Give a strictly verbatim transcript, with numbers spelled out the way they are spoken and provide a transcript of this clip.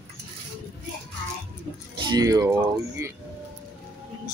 九月。